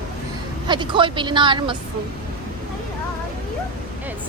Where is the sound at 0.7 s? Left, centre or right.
Centre.